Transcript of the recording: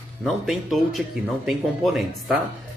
Não tem touch aqui, não tem componentes, tá?